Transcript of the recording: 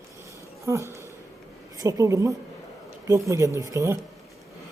Ha. Çok doldurma. Dökme kendi üstüne.